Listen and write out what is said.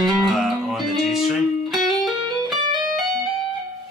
on the G string.